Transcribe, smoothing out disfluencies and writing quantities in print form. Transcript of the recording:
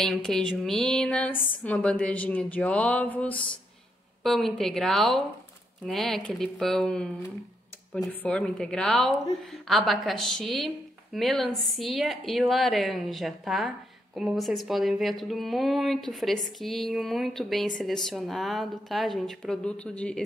Tem um queijo Minas, uma bandejinha de ovos, pão integral, né? Aquele pão de forma integral, abacaxi, melancia e laranja, tá? Como vocês podem ver, é tudo muito fresquinho, muito bem selecionado, tá, gente? Produto de